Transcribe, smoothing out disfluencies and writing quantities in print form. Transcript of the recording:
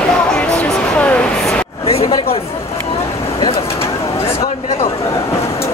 Here's just clothes.